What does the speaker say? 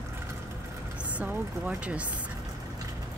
So gorgeous.